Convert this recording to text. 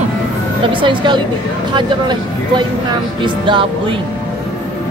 Tapi sayang sekali dihajar oleh Flying Mantis Doubling.